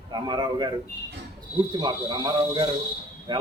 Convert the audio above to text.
రామారావు గారు స్ఫూర్తి మాకు. రామారావు గారు.